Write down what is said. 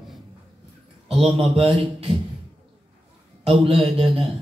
Allahumma barik auladana.